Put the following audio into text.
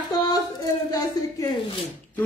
14 et le verset 15.